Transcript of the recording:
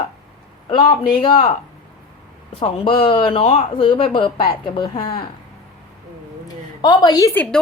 รอบนี้ก็ สองเบอร์เนาะซื้อไปเบอร์8กับเบอร์5 โอ้เนี่ย โอ้เบอร์20ด้วย